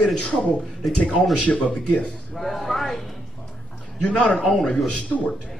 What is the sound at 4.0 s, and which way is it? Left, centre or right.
Speech, left.